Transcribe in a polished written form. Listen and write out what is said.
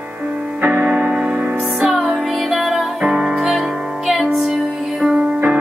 I'm sorry that I couldn't get to you.